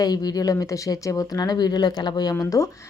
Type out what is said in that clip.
ఈ వీడియోలో మీతో షేర్ చేయబోతున్నాను. వీడియోలోకి వెళ్ళబోయే ముందు